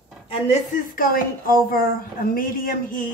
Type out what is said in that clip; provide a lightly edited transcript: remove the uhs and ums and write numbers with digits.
And this is going over a medium heat.